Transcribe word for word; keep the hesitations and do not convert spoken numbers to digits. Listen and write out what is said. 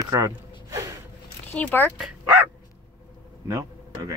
Crowd. Can you bark? No? Okay.